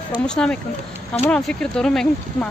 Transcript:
Фаромӯш намекунам. Ҳамонам фикр дорум, мегум.